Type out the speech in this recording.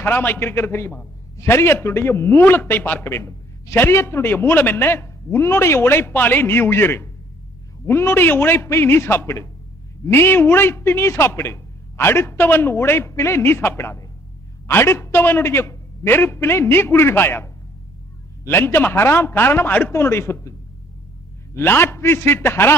ஹராமாக்கி இருக்கிறது தெரியுமா? ஷரியத்துடைய மூலத்தை பார்க்க வேண்டும். ஷரியத்துடைய மூலம் என்ன? உன்னுடைய உழைப்பாலே நீ உயரு, உன்னுடைய உழைப்பை நீ சாப்பிடு, நீ உழைத்து நீ சாப்பிடு, அடுத்தவன் உழைப்பிலே நீ சாப்பிடாதே, அடுத்தவனுடைய நெருப்பிலே நீ குளிர்காயாதே. லஞ்சம் ஹராம், காரணம் அடுத்தவனுடைய சொத்து. லாட்டரி சீட்டு ஹராம்.